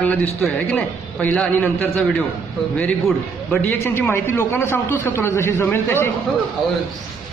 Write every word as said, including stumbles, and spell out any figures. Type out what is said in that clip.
चांगला दिसतोय, आहे की नाही? पहिला आणि नंतरचा video. Very good. But डीएक्सएनची माहिती लोकांना सांगतोस का तुला जशी जमेल तशी? हो, अहो.